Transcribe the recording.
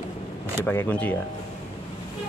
Masih pakai kunci ya.